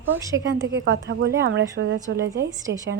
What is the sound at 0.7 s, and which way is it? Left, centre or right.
Speech, right.